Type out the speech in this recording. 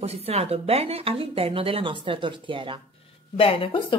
Posizionato bene all'interno della nostra tortiera. Bene, a questo